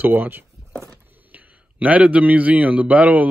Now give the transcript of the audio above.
To watch. Night at the Museum, the Battle of